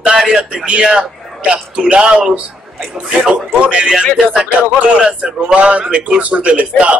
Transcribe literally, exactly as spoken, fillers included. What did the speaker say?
Tenía capturados y mediante esa captura se robaban recursos del Estado.